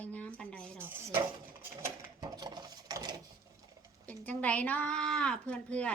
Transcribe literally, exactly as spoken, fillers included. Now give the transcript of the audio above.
งามปานใดดอกเออ เป็นจังใดเนาะเพื่อนเพื่อน